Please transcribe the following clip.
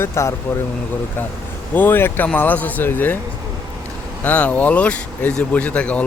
তারপরে মনে করো কাজ। ওই একটা মালাস আছে ওই যে, হ্যাঁ অলস, এই যে বসে থাকে।